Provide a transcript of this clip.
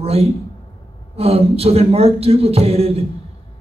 Right. So then Mark duplicated.